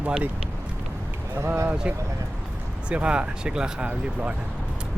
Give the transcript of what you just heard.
วาลิก แล้วก็เช็ค เสื้อผ้าเช็คราคาเรียบร้อยนะ